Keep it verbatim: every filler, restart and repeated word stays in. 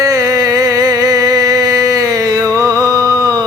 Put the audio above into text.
ও।